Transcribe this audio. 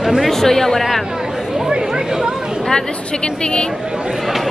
I'm gonna show y'all what I have. I have this chicken thingy.